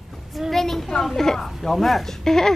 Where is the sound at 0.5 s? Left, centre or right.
Centre.